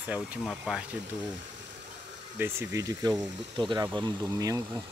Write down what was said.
Essa é a última parte desse vídeo que eu tô gravando domingo.